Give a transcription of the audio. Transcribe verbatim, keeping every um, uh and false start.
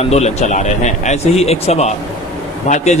आंदोलन चला रहे हैं। ऐसे ही एक सभा भारतीय।